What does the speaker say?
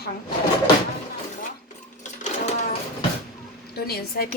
ถังแตกประมาณนั้นเนาะแต่ว่า ตัวนี้ใส่พริก